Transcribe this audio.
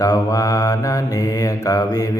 Hantvānanekavividhāni